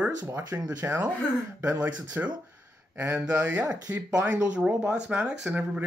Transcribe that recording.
Watching the channel. Ben likes it too. And yeah, keep buying those robots, Maddox, and everybody.